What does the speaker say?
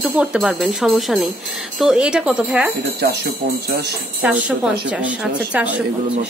পড়তে পারবেন, সমস্যা নেই। তো এটা কত ভাইয়া? এটা 450। 450। আচ্ছা, 450। এগুলো।